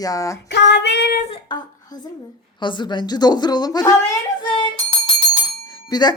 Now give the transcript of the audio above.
Ya. Kahveler hazır. Aa, hazır mı? Hazır bence, dolduralım hadi. Kahveler hazır. Bir dakika.